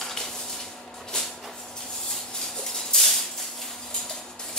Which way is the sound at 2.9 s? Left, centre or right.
Centre.